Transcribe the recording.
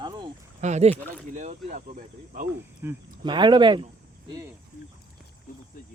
हा दे. त्याला झिल्यावरती दाखव बॅटरी भाऊ. माझ्याकडे बॅट. ए, तू फक्त.